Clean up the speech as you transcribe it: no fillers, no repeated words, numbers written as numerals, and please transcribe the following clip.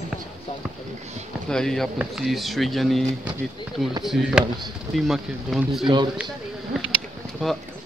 Да, и јапонци, и швеѓани, и турци, и македонци. И Турци. Па,